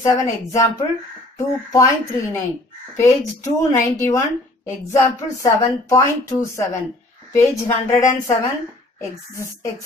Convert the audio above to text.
Example 2.39, page 291, example 7.27, page 107, exercise.